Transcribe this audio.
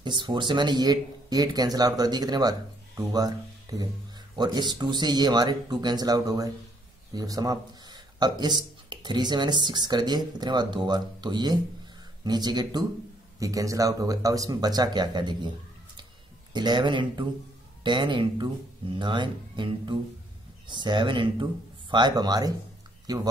इस 4 से मैंने ये 8 कैंसिल आउट कर दिए कितने बार, 2 बार, ठीक है। और इस 2 से ये हमारे 2 कैंसिल आउट हो गए, तो ये समाप्त। अब इस 3 से मैंने 6 कर दिए कितने बार, 2 बार, तो ये नीचे के 2 भी कैंसिल आउट हो गए। अब इसमें बचा क्या क्या देखिए, 11 into 10 into 9 into 7 into 5 हमारे ये।